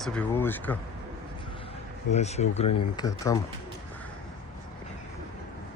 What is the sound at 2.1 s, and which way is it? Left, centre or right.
Speech, centre.